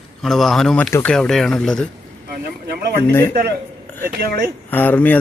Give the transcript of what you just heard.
നമ്മുടെ വാഹനവും മറ്റൊക്കെ അവിടെയാണുള്ളത്. ഇന്ന് ആർമി.